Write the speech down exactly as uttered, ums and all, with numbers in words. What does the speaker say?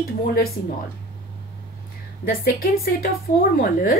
Molars in all. The second set of four molars.